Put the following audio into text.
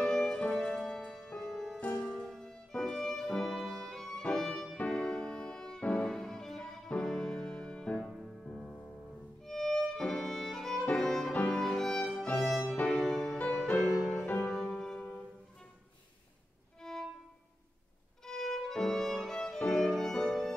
(no speech)